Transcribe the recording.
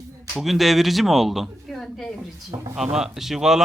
Bugün de evirici mi oldun? Ben devriciyim. Ama Şivala.